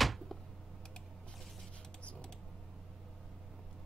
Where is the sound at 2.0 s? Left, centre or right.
Left.